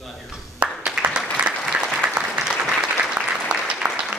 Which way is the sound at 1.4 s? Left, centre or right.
Right.